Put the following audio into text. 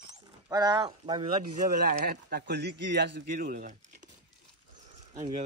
ပၢ်ဒၣ် ဘၣ်မ့ၢ်ဂီၤ December လၢ တၢ်ခိၣ်လံကံယၤစူၤက့ဒိၣ်လၢၤ.